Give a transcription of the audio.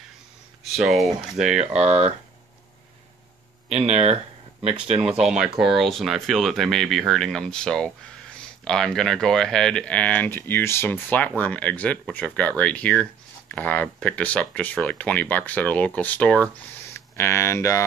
So they are in there mixed in with all my corals, and I feel that they may be hurting them, so I'm gonna go ahead and use some flatworm exit, which I've got right here. I picked this up just for like 20 bucks at a local store, and